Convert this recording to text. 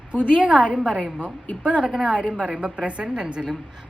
പുതിയ കാര്യം പറയുമ്പോൾ, ഇപ്പം നടക്കുന്ന കാര്യം പറയുമ്പോൾ പ്രസന്റ് ടെൻസിലും.